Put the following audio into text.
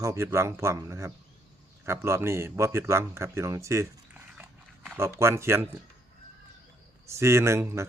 เฮาผิดหวังพร้อมนะครับ ครับรอบนี้บ่ผิดหวังครับพี่น้องที่ รอบกวนเขียน41นะ